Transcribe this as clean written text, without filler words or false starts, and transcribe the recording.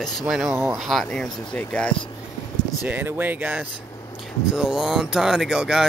Sweating on hot airs today, guys. So anyway, guys, it's a long time to go, guys.